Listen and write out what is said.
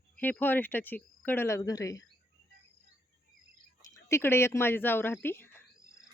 हे फॉरेस्टाची कडलाच घर आहे. तिकडे एक माझी जाऊ राहती.